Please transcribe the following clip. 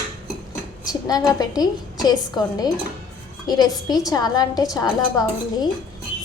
చిన్నగా పెట్టి చేసుకోండి. ఈ రెసిపీ చాలా అంటే చాలా బాగుంది.